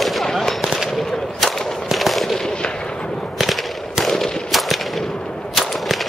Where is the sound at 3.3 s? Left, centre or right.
Centre.